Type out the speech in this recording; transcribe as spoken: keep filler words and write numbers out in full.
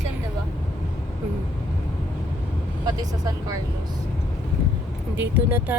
S M, diba? Mm. Pati sa San Carlos. Dito na tayo.